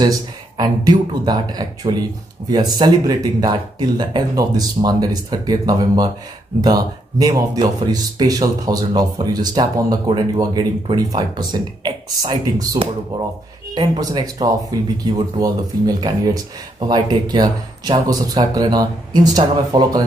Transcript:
And due to that, actually we are celebrating that till the end of this month, that is 30th November. The name of the offer is Special 1000 offer. You just tap on the code and you are getting 25% exciting super duper off. 10% extra off will be given to all the female candidates. Bye bye, take care. Channel को subscribe कर लेना, Instagram में follow कर लेना।